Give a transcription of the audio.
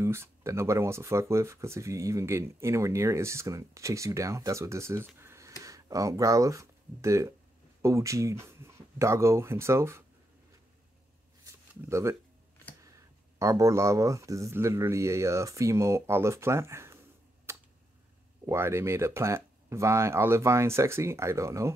That nobody wants to fuck with, because if you even get anywhere near it, it's just gonna chase you down. That's what this is. Growlithe, the OG doggo himself. Love it. Arboliva. This is literally a female olive plant. Why they made a plant vine, olive vine sexy, I don't know.